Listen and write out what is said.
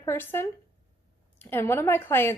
Person. And one of my clients